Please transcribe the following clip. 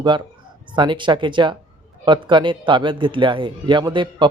जुगार स्थानिक शाखेच्या पथकाने ताब्यात घेतले आहे. यामध्ये.